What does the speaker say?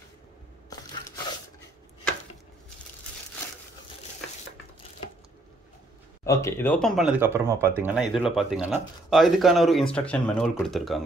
Okay, இதை open பண்ணதுக்கு அப்புறமா பார்த்தீங்கன்னா இதில் பார்த்தீங்கன்னா இதுக்கான ஒரு இன்ஸ்ட்ரக்ஷன் மேனுவல் கொடுத்துருக்காங்க.